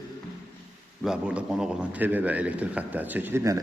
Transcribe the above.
Və burada qonaq otağının TV və elektrik xətləri çəkilib. Yəni.